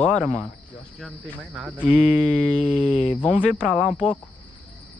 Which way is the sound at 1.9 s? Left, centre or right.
Left.